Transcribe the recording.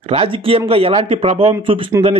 రాజకీయంగా ఎలాంటి ప్రభావం చూపిస్తుందనే